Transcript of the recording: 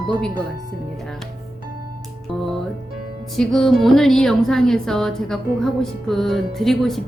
방법인 것 같습니다. 지금 오늘 이 영상에서 제가 꼭 하고 싶은, 드리고 싶은